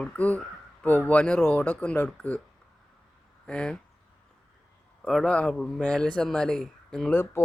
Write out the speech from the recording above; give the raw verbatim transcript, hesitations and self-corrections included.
അവിടേക്ക് പോവാൻ റോഡൊക്കെ ഉണ്ട് അവിടേക്ക്. ഏ അവിടെ മേലെ ചെന്നാലേ നിങ്ങൾ.